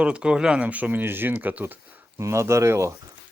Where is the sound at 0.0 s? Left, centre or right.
Centre.